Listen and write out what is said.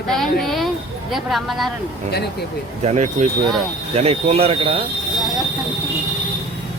అండి, రేపు రమ్మన్నారండి. జనం ఎక్కువైపోయారా? జనం ఎక్కువ ఉన్నారు అక్కడ.